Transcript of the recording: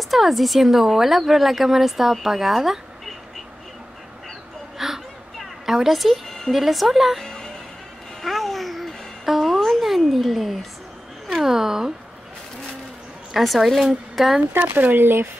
Estabas diciendo hola, pero la cámara estaba apagada. Ahora sí, diles hola. Hola. Hola, diles. Oh. A Zoe le encanta, pero le